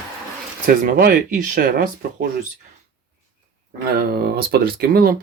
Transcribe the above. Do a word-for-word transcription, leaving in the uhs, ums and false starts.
Це змиваю і ще раз проходжусь е, господарським милом.